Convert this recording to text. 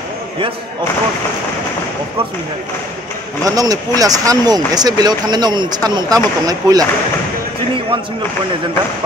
Yes, of course. Of course we have. Hwnkhe nongni puila sanmung, assembly o thangwi nongni sanmung tamo tongnai puila? Chini one single point agenda.